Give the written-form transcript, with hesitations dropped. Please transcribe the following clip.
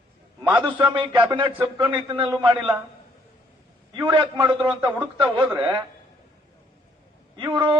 Madhuswamy cabinet sub ಕಮಿಟಿನಲ್ಲೂ ಮಾಡಿಲ್ಲ. ಇವ್ರು ಯಾಕೆ ಮಾಡಿದ್ರು ಅಂತ ಹುಡುಕ್ತಾ ಹೋದ್ರೆ ಇವರು.